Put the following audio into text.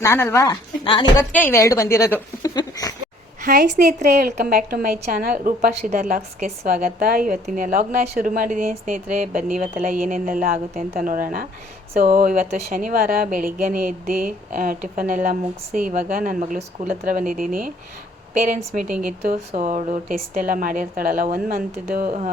ನಾನಲ್ವಾ, ನಾನು ಇರೋದಕ್ಕೆ ಇವೆರಡು ಬಂದಿರೋದು. ಹಾಯ್ ಸ್ನೇಹಿತರೆ, welcome back to my channel Roopa Sridhar ಲಾಗ್ಸ್ಗೆ ಸ್ವಾಗತ. ಇವತ್ತಿನ ಲಾಗ್ನ ಶುರು ಮಾಡಿದ್ದೀನಿ ಸ್ನೇಹಿತರೆ. ಬನ್ನಿ, ಇವತ್ತೆಲ್ಲ ಏನೇನೆಲ್ಲ ಆಗುತ್ತೆ ಅಂತ ನೋಡೋಣ. ಸೊ ಇವತ್ತು ಶನಿವಾರ, ಬೆಳಿಗ್ಗೆನೇ ಎದ್ದು ಟಿಫನ್ ಎಲ್ಲ ಮುಗಿಸಿ ಇವಾಗ ನನ್ನ ಮಗಳು ಸ್ಕೂಲ್ ಹತ್ರ ಬಂದಿದ್ದೀನಿ. ಪೇರೆಂಟ್ಸ್ ಮೀಟಿಂಗ್ ಇತ್ತು. ಸೊ ಅವಳು ಟೆಸ್ಟ್ ಎಲ್ಲ ಮಾಡಿರ್ತಾಳಲ್ಲ, ಒನ್ ಮಂತ್ದು.